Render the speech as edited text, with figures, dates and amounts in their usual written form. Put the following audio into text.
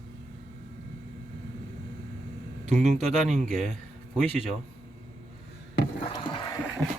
둥둥 떠다니는 게 보이시죠?